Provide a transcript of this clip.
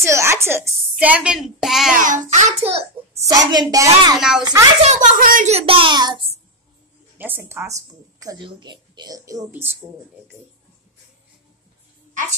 I took 7 baths. I took 7 baths when I was. I took 100 baths. That's impossible because it will be school, nigga.